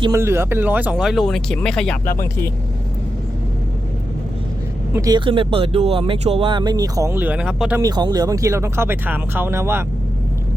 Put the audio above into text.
ที่มันเหลือเป็น100-200โลในเข็มไม่ขยับแล้วบางที เมื่อกี้ขึ้นไปเปิดดูmake sure ว่าไม่มีของเหลือนะครับ เพราะถ้ามีของเหลือบางทีเราต้องเข้าไปถามเขานะว่า